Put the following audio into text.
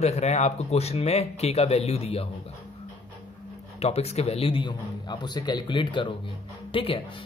रख रहे हैं, आपको क्वेश्चन में के का वैल्यू दिया होगा, टॉपिक्स के वैल्यू दिए होंगे, आप उसे कैलकुलेट करोगे, ठीक है।